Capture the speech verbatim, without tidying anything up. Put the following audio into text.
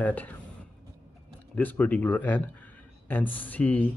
At this particular end and see.